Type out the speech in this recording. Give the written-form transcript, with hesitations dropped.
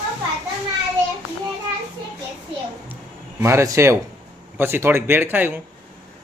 પપ્પા, તમારે ભેળ હાલશે કે સેવ? મારે સેવ, પછી થોડીક ભેળ ખાય હું.